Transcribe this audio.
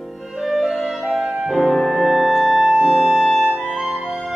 (no speech)